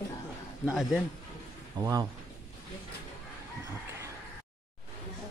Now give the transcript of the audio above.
Naa din. Wow. Okay.